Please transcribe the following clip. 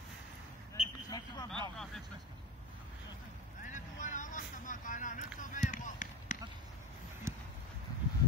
Ei ne tule enää aloittamaankaan enää, nyt se on meidän vuoro.